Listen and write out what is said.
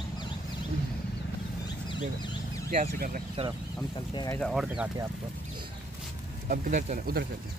देखो क्या से कर रहे हैं। चलो हम चलते हैं गाइस और दिखाते हैं आपको। अब किधर चले? उधर चलते हैं।